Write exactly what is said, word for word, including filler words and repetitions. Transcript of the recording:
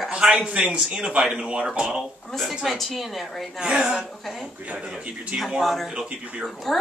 Hide things in a vitamin water bottle. I'm gonna stick my tea in it right now. Yeah. Is that okay? Yeah, that'll keep your tea warm. Water. It'll keep your beer cold.